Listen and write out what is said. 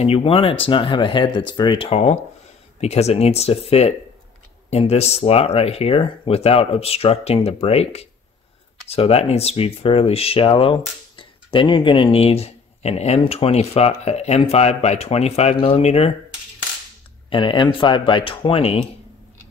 And you want it to not have a head that's very tall because it needs to fit in this slot right here without obstructing the brake. So that needs to be fairly shallow. Then you're going to need an M5 by 25 millimeter and an M5 by 20.